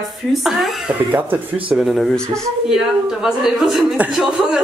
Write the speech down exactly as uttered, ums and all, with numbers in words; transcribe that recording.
Füße. Er begattet Füße, wenn er nervös ist. Ja, da weiß ich nicht, was er mit sich anfangen.